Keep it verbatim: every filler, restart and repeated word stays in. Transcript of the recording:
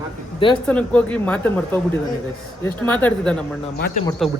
ದೇವಸ್ಥಾನಕ್ಕೆ ಹೋಗಿ ಮಾತೆ ಮರ್ತೋಗ್ಬಿಟ್ಟಿದ್ದಾನೆ ಗೈಸ್. ಎಷ್ಟು ಮಾತಾಡ್ತಿದ್ದ ನಮ್ಮಣ್ಣ, ಮಾತೆ ಮರ್ತೋಗ್ಬಿಟ್ಟು.